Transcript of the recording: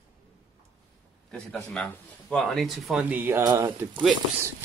Guess it doesn't matter. Right, I need to find the grips.